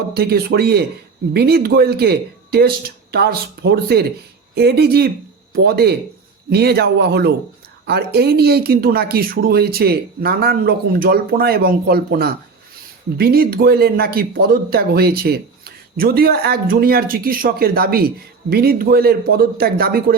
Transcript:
থেকে সরিয়ে বিনীত গোয়েলকে test task ফোর্সের এডিজি পদে নিয়ে যাওয়া হলো। আর এই নিয়েই কিন্তু নাকি শুরু হয়েছে নানান রকম জল্পনা এবং কল্পনা। বিনীত গোয়েলের নাকি পদত্যাগ হয়েছে। যদিও এক জুনিয়র চিকিৎসকের দাবি, বিনীত গোয়েলের পদত্যাগ দাবি করে।